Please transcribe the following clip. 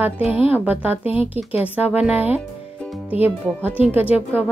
खाते हैं और बताते हैं कि कैसा बना है। तो ये बहुत ही गजब का।